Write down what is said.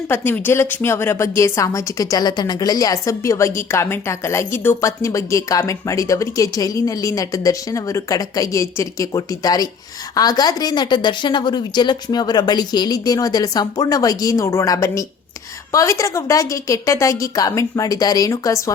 ಪತ್ನಿ ವಿಜಯಲಕ್ಷ್ಮಿ ಅವರ ಬಗ್ಗೆ ಸಾಮಾಜಿಕ ಜಾಲತಾಣಗಳಲ್ಲಿ ಅಸಭ್ಯವಾಗಿ ಕಾಮೆಂಟ್ ಹಾಕಲಾಗಿದ್ದು, ಪತ್ನಿ ಬಗ್ಗೆ ಕಾಮೆಂಟ್ ಮಾಡಿದವರಿಗೆ ಜೈಲಿನಲ್ಲಿ ನಟ ದರ್ಶನ್ ಅವರು ಖಡಕ್ಕಾಗಿ ಎಚ್ಚರಿಕೆ ಕೊಟ್ಟಿದ್ದಾರೆ. ಹಾಗಾದ್ರೆ ನಟ ದರ್ಶನ್ ಅವರು ವಿಜಯಲಕ್ಷ್ಮಿ ಅವರ ಬಳಿ ಹೇಳಿದ್ದೇನು, ಅದೆಲ್ಲ ಸಂಪೂರ್ಣವಾಗಿ ನೋಡೋಣ ಬನ್ನಿ. ಪವಿತ್ರ ಗೌಡಗೆ ಕೆಟ್ಟದಾಗಿ ಕಾಮೆಂಟ್ ಮಾಡಿದ ರೇಣುಕಾ ಸ್ವಾಮಿ.